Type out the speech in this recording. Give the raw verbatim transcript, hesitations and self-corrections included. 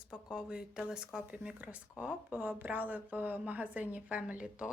Розпаковують телескоп і мікроскоп. Брали в магазині Family Toys.